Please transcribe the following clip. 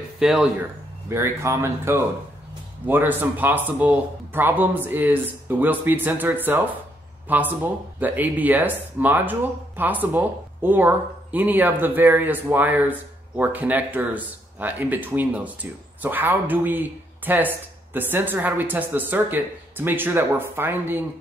Failure, very common code. What are some possible problems is the wheel speed sensor itself, possible, the ABS module, possible, or any of the various wires or connectors in between those two. So how do we test the sensor? How do we test the circuit to make sure that we're finding